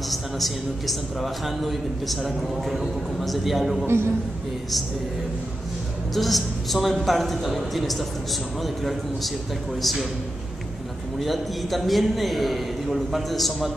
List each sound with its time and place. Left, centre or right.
0.1 s a man's voice: centre
3.8 s a man's voice: right
6.1 s a man's voice: centre
11.1 s a man's voice: centre